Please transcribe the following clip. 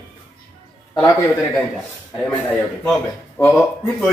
Alaa ko yewtere gañta. Aɗa mayɗa yewte. Mawɓe. O. Ɗum ɗo.